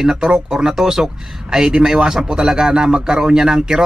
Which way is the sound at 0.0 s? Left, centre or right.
Centre.